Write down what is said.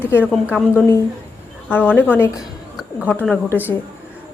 থেকে এরকম কামদুনি আর অনেক অনেক ঘটনা ঘটেছে।